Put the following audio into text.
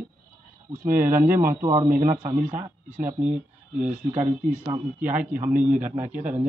उसमें रंजय महतो और मेघनाथ शामिल था। इसने अपनी स्वीकारोक्ति किया है कि हमने ये घटना किया था। रंजय।